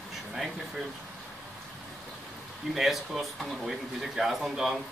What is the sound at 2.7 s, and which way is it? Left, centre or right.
Speech, centre.